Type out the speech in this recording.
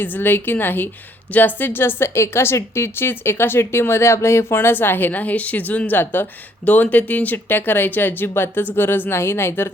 शिजलंय की नाही. जास्तीत जास्त एका शिट्टीमध्ये आपलं हे फणस आहे ना हे शिजून जातं. 2 ते 3 शिट्ट्या करायची अजिबातच गरज नाही, नाहीतर.